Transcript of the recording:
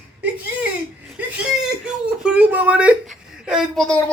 এ কি, এ কি? ওরে বাবা রে, এই বন্ধ কর।